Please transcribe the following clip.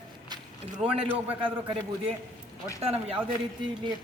ಇಲ್ಲಿ ರೋಡ್ನಲ್ಲಿ ಹೋಗ್ಬೇಕಾದ್ರೂ ಕರಿಬೂದಿ. ಒಟ್ಟು ನಮ್ಗೆ ಯಾವುದೇ ರೀತಿ ಇಲ್ಲಿ.